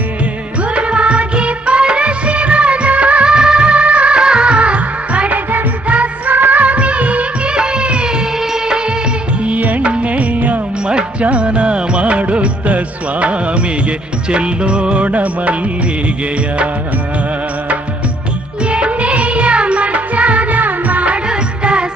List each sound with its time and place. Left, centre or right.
0.7 s music of bollywood: right
5.5 s music: right
6.3 s music of bollywood: right
6.6 s music of bollywood: right
9.4 s music: right
18.7 s music: right